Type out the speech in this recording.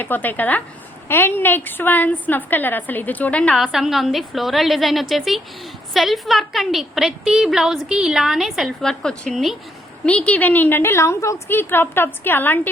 అయిపోతాయి కదా. And next one snuff colour. అసలు ఇది చూడండి, ఆసమ్గా ఉంది. ఫ్లోరల్ డిజైన్ వచ్చేసి సెల్ఫ్ వర్క్ అండి. ప్రతి బ్లౌజ్కి ఇలానే సెల్ఫ్ వర్క్ వచ్చింది. మీకు ఈవెన్ ఏంటంటే లాంగ్ ఫ్రాక్స్కి, క్రాప్ టాప్స్కి అలాంటి.